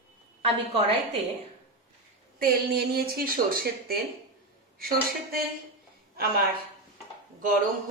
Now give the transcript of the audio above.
আমি কড়াইতে তেল নিয়ে নিয়েছি, সর্ষের তেল। সর্ষের তেল আমার গরম।